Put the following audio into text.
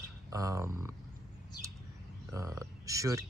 should